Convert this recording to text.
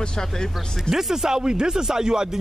Chapter 8, verse 6. This is how you.